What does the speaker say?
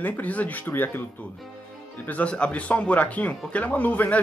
Nem precisa destruir aquilo tudo. Ele precisa abrir só um buraquinho, porque ele é uma nuvem, né,